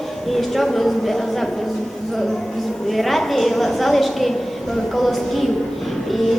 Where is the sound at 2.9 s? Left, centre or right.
Centre.